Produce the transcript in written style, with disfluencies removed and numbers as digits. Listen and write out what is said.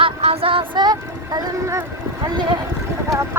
আজা আছে, তাই জন্য।